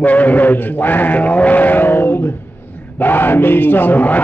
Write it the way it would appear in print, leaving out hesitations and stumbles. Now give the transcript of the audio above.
Where it's wild. Buy me some.